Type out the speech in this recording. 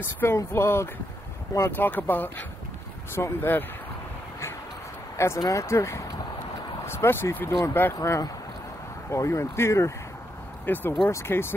This film vlog, I want to talk about something that, as an actor, especially if you're doing background or you're in theater, is the worst case.